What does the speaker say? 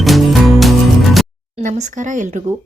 ನಮಸ್ಕಾರ ಎಲ್ರಿಗೂ.